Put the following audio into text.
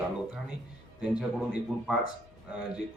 आलं होतं आणि त्यांच्याकडून एकूण 5 जे.